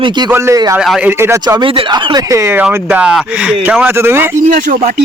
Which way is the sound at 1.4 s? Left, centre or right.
Right.